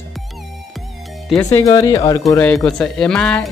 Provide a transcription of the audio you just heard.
त्यसै गरी अर्को रहेको छ यामाहा।